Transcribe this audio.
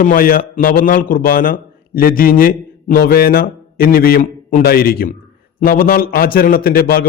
നവനാൾ കുർബാന, ലതീഞ്ഞ്, നൊവേന എന്നിവയും ഉണ്ടായിരിക്കും. നവനാൾ ആചരണത്തിന്റെ ഭാഗമായി.